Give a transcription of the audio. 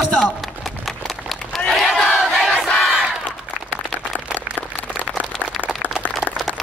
した。